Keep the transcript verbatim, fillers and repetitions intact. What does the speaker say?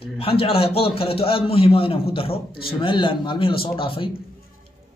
Waxaan jeclahay qodob kaleeto aada muhiim ah inaan ku daro. Somaliland maalmihii lasoo dhaafay.